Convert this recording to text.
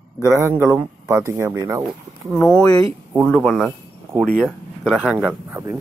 கிரகங்களும் பார்த்தீங்க அப்படின்னா நோயை உண்டு பண்ணக்கூடிய கிரகங்கள் அப்படின்னு.